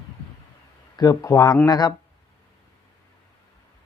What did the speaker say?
เกือบขวางนะครับ